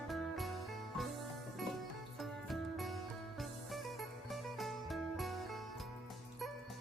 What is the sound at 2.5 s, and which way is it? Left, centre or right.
Music, centre.